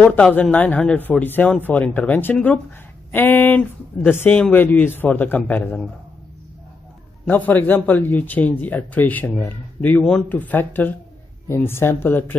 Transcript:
4947 for intervention group, and the same value is for the comparison group. Now for example, you change the attrition value. Do you want to factor in sample?